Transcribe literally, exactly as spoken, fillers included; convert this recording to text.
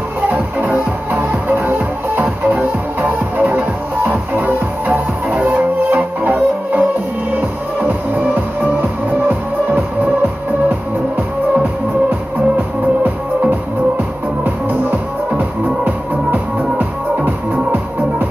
(no speech)